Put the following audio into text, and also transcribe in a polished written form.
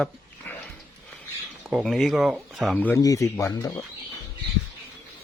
ของนี้ก็3 เดือน 20 วันแล้ว